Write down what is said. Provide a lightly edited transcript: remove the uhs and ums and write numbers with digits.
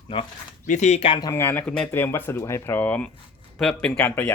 เนาะวิธีการทำงานนะคุณแม่เตรียมวัสดุให้พร้อม เพื่อเป็นการประหยัด